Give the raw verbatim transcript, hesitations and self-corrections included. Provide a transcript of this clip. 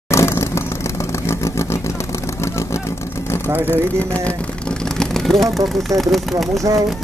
Takže vidíme v druhom pokuse družstvo mužov.